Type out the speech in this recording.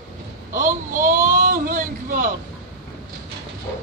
Allahu Ekber.